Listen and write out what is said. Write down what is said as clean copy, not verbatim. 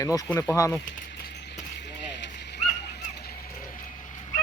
Ножку непогану.